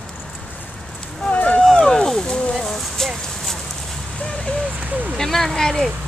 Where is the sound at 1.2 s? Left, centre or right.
Left.